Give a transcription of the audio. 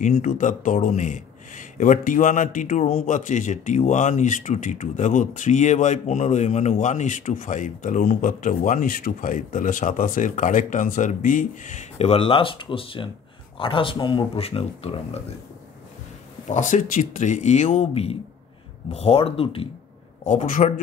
Into তার ত্বরণ এ। এবার T1 আর টি টুর অনুপাত চেয়েছে, T1 is to T2। দেখো 3a by 15a মানে 1:5, তাহলে অনুপাতটা 1:5, তাহলে 27-এর correct answer B. এবার লাস্ট কোশ্চেন, 28 নম্বর প্রশ্নের উত্তর আমরা দেখব। পাশের চিত্রে এ ও বি ভর দুটি অপসার্য।